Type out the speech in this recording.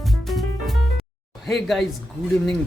Hey guys, good evening.